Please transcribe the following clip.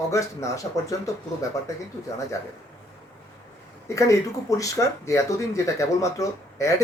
August না আসা পর্যন্ত পুরো ব্যাপারটা কিন্তু জানা যাবে না। এখানে এটুকু পরিষ্কার যে এতদিন যেটা কেবলমাত্র অ্যাড।